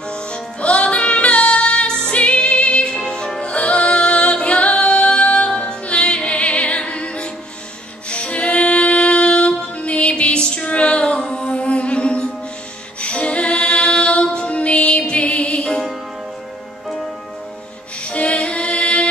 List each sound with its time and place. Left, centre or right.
0.1 s music: left
13.0 s a capella: left
18.0 s music: left